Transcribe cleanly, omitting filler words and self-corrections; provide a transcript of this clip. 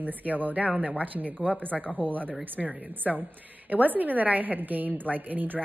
The scale go down, that watching it go up is like a whole other experience. So it wasn't even that I had gained like any